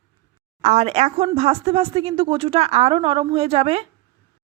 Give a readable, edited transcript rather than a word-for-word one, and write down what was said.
আর এখন ভাজতে ভাজতে কিন্তু কচুটা আরও নরম হয়ে যাবে।